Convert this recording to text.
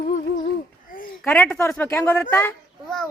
Correct ತೋರಿಸ್ಬೇಕು. ಹೆಂಗೆ ಒದರ್ತಾ?